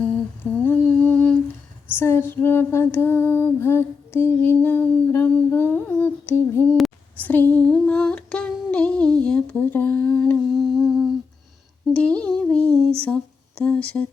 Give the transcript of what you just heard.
సర్వపదో భక్తి వినమ్రం మూర్తిభిం. శ్రీమార్కండేయ పురాణం దేవీ సప్తశతి.